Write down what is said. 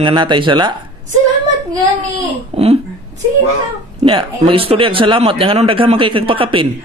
Nga natay sala. Salamat gani. Sige na. Nya, magistorya og salamat nya nganong daghan man kay kag pakapin.